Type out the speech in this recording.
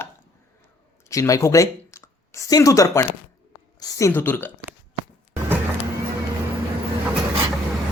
Chinmay Ghogale, Sindhu Darpan, Sindhudurg.